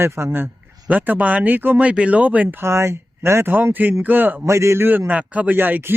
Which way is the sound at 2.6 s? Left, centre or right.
Right.